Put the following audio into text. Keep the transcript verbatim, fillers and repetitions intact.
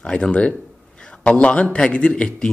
Aydındır? Allahın təqdir etdiyini.